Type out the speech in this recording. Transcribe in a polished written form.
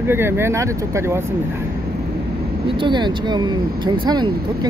절벽의 맨 아래쪽까지 왔습니다. 이쪽에는 지금 경사는 급경.